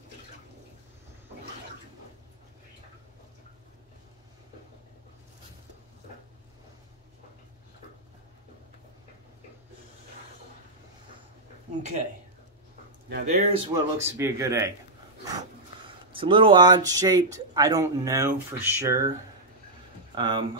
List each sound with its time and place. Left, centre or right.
13.1 s speech: right; by 14.7 s centre
16.1 s speech: centre
20.2 s speech: centre